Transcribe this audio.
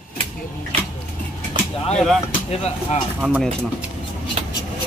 On பண்ணியாச்சுண்ணா.